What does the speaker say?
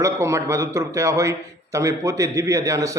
ઓળખવા માટે મદદરૂપ થયા હોય. તમે પોતે દિવ્ય ધ્યાન.